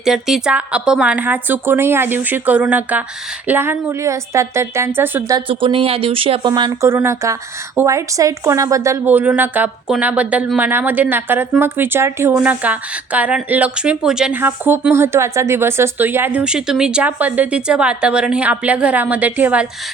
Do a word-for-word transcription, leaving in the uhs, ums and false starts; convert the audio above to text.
तर तिचा अपमान हा चुकूनही या दिवशी करू नका. लहान मुली असतात तर त्यांचासुद्धा चुकूनही या दिवशी अपमान करू नका. वाईट साईट कोणाबद्दल बोलू नका, कोणाबद्दल मनामध्ये नकारात्मक विचार ठेवू नका, कारण लक्ष्मीपूजन हा खूप महत्त्वाचा दिवस असतो. या दिवशी तुम्ही ज्या पद्धतीचं वातावरण हे आपल्या घरामध्ये ठेवाल.